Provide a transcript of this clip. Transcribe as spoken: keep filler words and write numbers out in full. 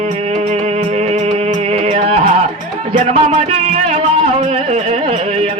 जन्मामध्ये वाव.